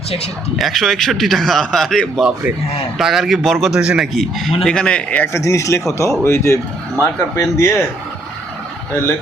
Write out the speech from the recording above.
161 টাকা। আরে বাপরে, টাকার কি বরকত হয়েছে নাকি? এখানে একটা জিনিস লেখো তো, ওই যে মার্কার পেন দিয়ে লেখো।